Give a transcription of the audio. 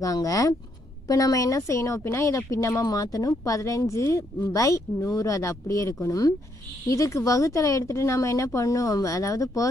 இப்போ நம்ம என்ன செய்யணும் அப்படின்னா இதை பின்னமாக மாற்றணும். 15/100 அது அப்படியே இருக்கணும். இதுக்கு வகுத்தலை எடுத்துகிட்டு நம்ம என்ன பண்ணணும், அதாவது.